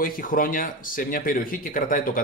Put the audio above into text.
Έχει χρόνια σε μια περιοχή και κρατάει το.